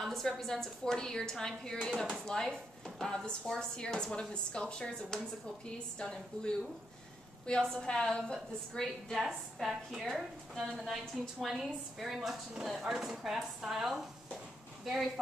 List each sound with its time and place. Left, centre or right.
0.0 s speech: centre
9.2 s a woman's voice: centre